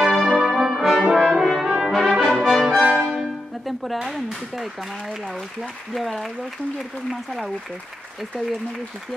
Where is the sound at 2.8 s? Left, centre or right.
Centre.